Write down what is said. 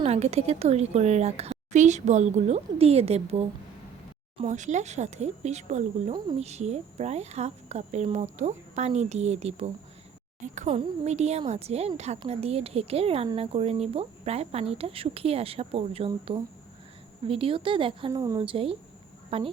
আগে থেকে তৈরি করে রাখা ফিশ বলগুলো দিয়ে দেব। মশলার সাথে ফিশ বলগুলো মিশিয়ে প্রায় হাফ কাপের মতো পানি দিয়ে দিব। এখন মিডিয়াম আঁচে ঢাকনা দিয়ে ঢেকে রান্না করে নিব প্রায় পানিটা শুকিয়ে আসা পর্যন্ত। ভিডিওতে দেখানো অনুযায়ী পানি।